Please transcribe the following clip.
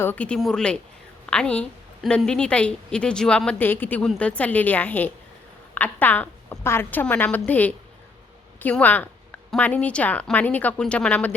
किती मुरलंय आणि नंदिनीताई इथे जीवामध्ये किती गुंतत चाललेली आहे. आत्ता पार्थच्या मनामध्ये किंवा मानिनी काकूंच्या मनामध्ये.